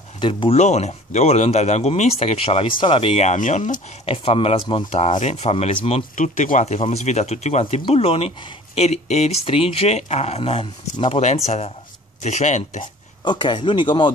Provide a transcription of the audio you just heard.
Del bullone. Ora devo andare da un gommista che ha la pistola per i camion e fammela smontare, fammele smontare tutte quante, fammi svitare tutti quanti i bulloni e ristringe a una potenza decente. Ok, l'unico modo.